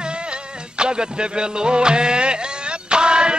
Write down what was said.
जगत बिलोए।